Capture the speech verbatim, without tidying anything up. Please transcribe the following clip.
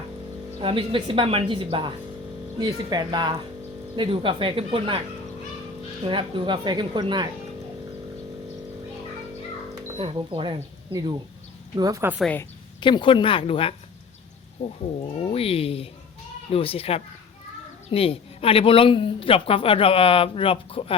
อ่า maximum มัน ยี่สิบ บาร์ นี่ สิบแปด บาร์ได้ดูกาแฟเข้มข้นมาก นะครับ ดูกาแฟเข้มข้นมาก อ่าผมพอแล้วนี่ดู ดูครับกาแฟเข้มข้นมากดูฮะ โอ้โห ดูสิครับ นี่อ่ะเดี๋ยวผมลอง drop กาแฟ drop drop.